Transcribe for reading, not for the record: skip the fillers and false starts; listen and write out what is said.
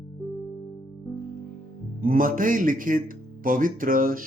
मत्तय लिखित पवित्र।